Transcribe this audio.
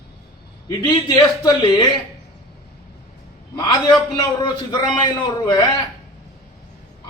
ಇಡೀ ದೇಶದಲ್ಲಿ ಮಹಾದೇವಪ್ಪನವರು, ಸಿದ್ದರಾಮಯ್ಯನವರು.